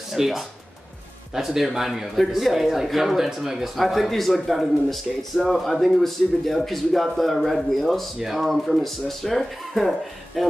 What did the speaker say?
Skates. That's what they remind me of. Like the skates. Like, you haven't done something like this in a while. I think these look better than the skates though. I think it was super dope because we got the red wheels from his sister, and